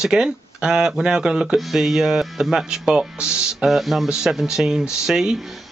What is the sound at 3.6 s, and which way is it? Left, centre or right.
A man's voice, centre.